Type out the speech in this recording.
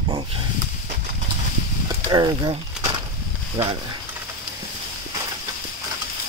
Okay. There we go. Got it.